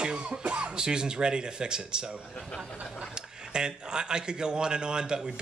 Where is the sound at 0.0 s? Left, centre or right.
Right.